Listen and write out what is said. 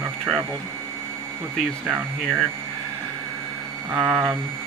Enough travel with these down here.